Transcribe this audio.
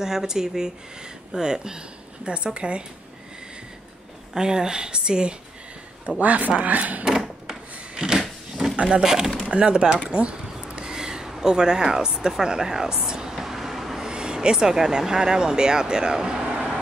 Have a TV, but that's okay. I gotta see the Wi-Fi. Another balcony over the house, the front of the house. It's so goddamn hot. I won't be out there though.